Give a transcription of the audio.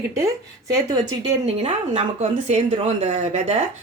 சேர்த்து வச்சுக்கிட்டே இருந்தீங்கன்னா நமக்கு வந்து சேர்ந்துரும் இந்த விதை.